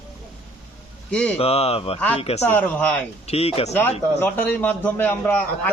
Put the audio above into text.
কে? বাবা, ঠিক আছে। আক্তার ভাই। ঠিক আছে, ঠিক আছে। লটারির মাধ্যমে আমরা।